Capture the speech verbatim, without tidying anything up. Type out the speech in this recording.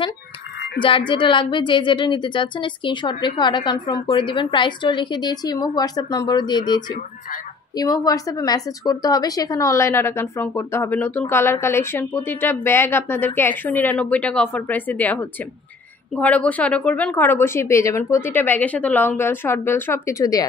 যার যেটা লাগবে, যে যেটা নিতে চাচ্ছেন, স্ক্রিনশট রেখে অর্ডার কনফার্ম করে দিবেন। প্রাইসটাও লিখে দিয়েছি, ইমো হোয়াটসঅ্যাপ নম্বরও দিয়ে দিয়েছি। ইমো হোয়াটসঅ্যাপে মেসেজ করতে হবে, সেখানে online order confirm করতে হবে। নতুন কালার কালেকশন, প্রতিটা ব্যাগ আপনাদেরকে একশো নিরানব্বই টাকা অফার প্রাইসে দেওয়া হচ্ছে। ঘরে বসে অর্ডার করবেন, ঘরে বসেই পেয়ে যাবেন। প্রতিটা ব্যাগের সাথে long belt, short belt সব কিছু দেওয়া।